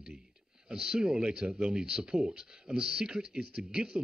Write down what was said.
Indeed. And sooner or later they'll need support. And the secret is to give them.